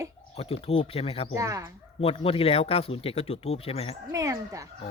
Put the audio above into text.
อ๋อจุดธูปใช่ไหมครับผม จ้า งวดที่แล้ว 907 ก็จุดธูปใช่ไหมฮะ แม่นจ้ะ